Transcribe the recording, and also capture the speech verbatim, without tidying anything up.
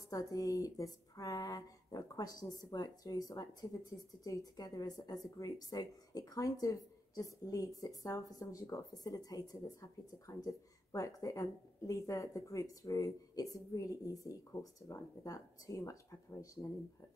Study, there's prayer, there are questions to work through, sort of activities to do together as, as a group. So it kind of just leads itself, as long as you've got a facilitator that's happy to kind of work the, um, lead the, the group through. It's a really easy course to run without too much preparation and input.